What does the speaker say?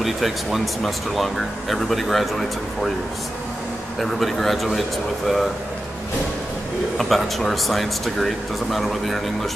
Nobody takes one semester longer. Everybody graduates in 4 years. Everybody graduates with a Bachelor of Science degree. Doesn't matter whether you're an English